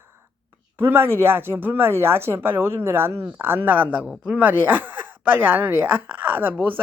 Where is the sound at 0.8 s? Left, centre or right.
Right.